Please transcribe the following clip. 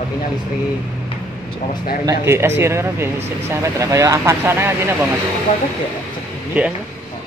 Kakinya listrik. Power steering. Nek GS kira-kira piye? Sampai ra kaya Avanza nang gini apa, Mas? Apa GS? GS.